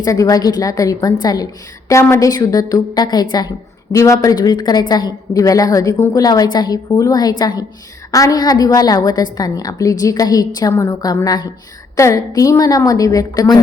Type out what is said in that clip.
दिवा घेतला तरी पण चालेल. त्यामध्ये शुद्ध तूप टाकायचं आहे. दिवा प्रज्वलित करायचा आहे. दिव्याला हळदी कुंकू लावायचा आहे, फूल व्हायचं आहे आणि हा दिवा लावत असताना आपली जी काही इच्छा मनोकामना आहे तर ती मनामध्ये व्यक्त.